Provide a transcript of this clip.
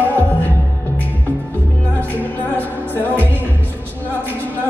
Tell me, switching up, switching up.